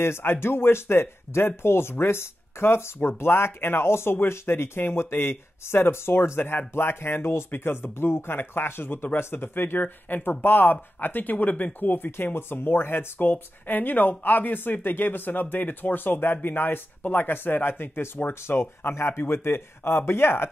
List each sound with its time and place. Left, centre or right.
0.0 s speech: left